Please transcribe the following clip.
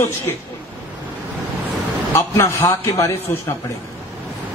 सोच के अपना हा के बारे सोचना पड़ेगा।